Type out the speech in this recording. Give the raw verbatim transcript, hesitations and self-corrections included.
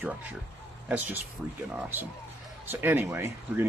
Structure. That's just freaking awesome. So anyway, we're gonna